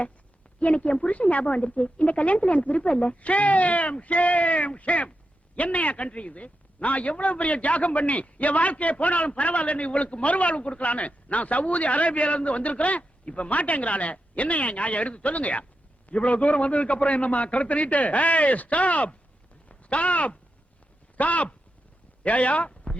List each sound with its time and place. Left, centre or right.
0.6 s a man's voice: left
1.5 s a man's voice: left
22.7 s a sound: left